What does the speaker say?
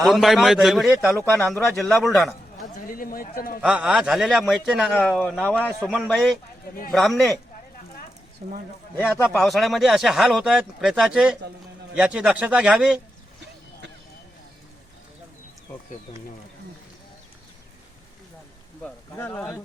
कोण बाई मयत झाली? दहिवडी, तालुका नांदुरा, जिल्हा बुलढाणा. हा, आज झालेल्या मयतचे नाव आहे सुमनबाई ब्राह्मणे. हे आता पावसाळ्यामध्ये असे हाल होत आहेत प्रेताचे, याची दक्षता घ्यावी. ओके, धन्यवाद.